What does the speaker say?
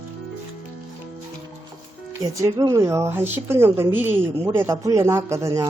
예, 질금을요, 한 10분 정도 미리 물에다 불려놨거든요.